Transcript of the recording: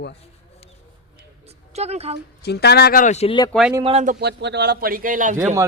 ચોકન ખાવું. ચિંતા ના કરો, છેલ્લે કોઈ નહીં મળે ને તો પોચ પોચ વાળા પડી કઈ લાવશે.